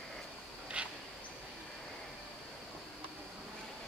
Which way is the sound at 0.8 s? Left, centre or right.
Right.